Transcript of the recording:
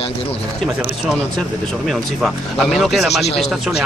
Anche inutile. Sì, ma se la persona non serve, tesoro mio, non si fa. A meno che la manifestazione.